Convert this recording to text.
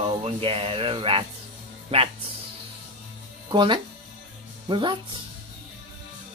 Go and get a rat. Rats. Go on then. With rats.